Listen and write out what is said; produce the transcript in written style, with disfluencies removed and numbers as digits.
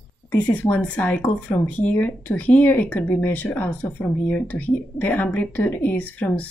This is one cycle from here to here. It could be measured also from here to here. The amplitude is from